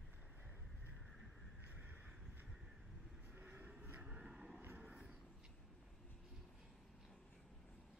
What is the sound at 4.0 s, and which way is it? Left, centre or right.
Vehicle, centre.